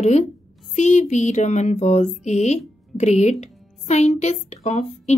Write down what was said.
C.V. Raman was a great scientist of